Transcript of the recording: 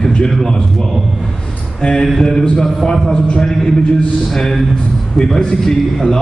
Can generalize well. And there was about 5,000 training images, and we basically allowed